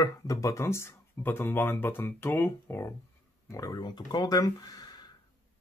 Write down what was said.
The buttons, button 1 and button 2, or whatever you want to call them.